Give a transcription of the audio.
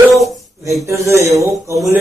Vector जो है वो।